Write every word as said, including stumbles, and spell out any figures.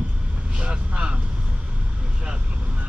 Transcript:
Сейчас нам. Сейчас.